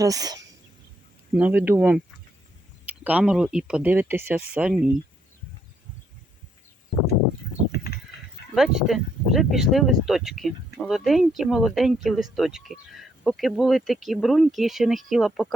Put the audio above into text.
Зараз наведу вам камеру і подивитеся самі. Бачите, вже пішли листочки. Молоденькі-молоденькі листочки. Поки були такі бруньки, я ще не хотіла показувати.